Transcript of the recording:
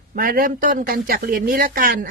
มาเริ่มต้นกันจากเหรียญนี้ละกัน